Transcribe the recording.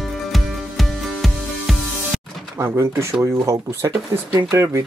I'm going to show you how to set up this printer with